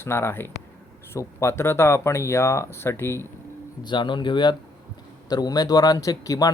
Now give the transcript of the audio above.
असणार आहे. सो पात्रता आपण यासाठी जाणून घेऊयात. तर उमेदवारांचे किमान